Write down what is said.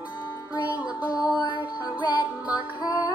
Bring a board, a red marker.